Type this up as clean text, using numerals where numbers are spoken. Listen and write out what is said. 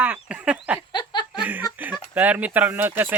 तर मित्रांनो, कसं.